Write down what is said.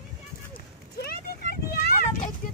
छह भी कर दिया।